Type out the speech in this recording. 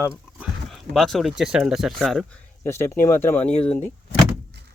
Box కూడా ఇచ్చేస్తాడంట sir. ఇక stepney మాత్రం అన్యూజ్ ఉంది.